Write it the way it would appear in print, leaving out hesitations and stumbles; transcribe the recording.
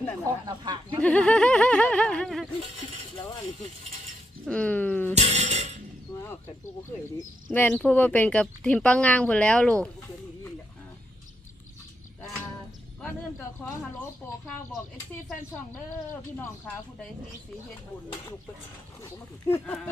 เคาะหน้าผาก แล้วอัน อืม ว้าวขันผู้บ่เคยดิ แม่นผู้ว่าเป็นกับทีมปังงางพุ่นแล้วลูก บ่เคยนี่แล้ว ก่อนอื่นก็ขอฮัลโหลโปรข้าวบอก FC แฟนช่องเด้อพี่น้องค่ะผู้ใดที่สีเฮ็ดบุญ ลูกไปลูกมา